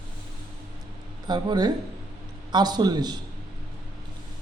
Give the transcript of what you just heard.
তারপরে 48।